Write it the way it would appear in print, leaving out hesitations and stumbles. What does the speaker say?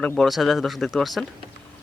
অনেক বড় সাইজ আছে দর্শক দেখতে পাচ্ছেন।